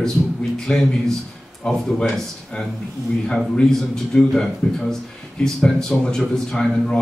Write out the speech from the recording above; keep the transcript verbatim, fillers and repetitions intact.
We claim he's of the West, and we have reason to do that because he spent so much of his time in